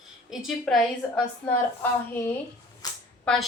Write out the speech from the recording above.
हिची प्राईज असणार आहे.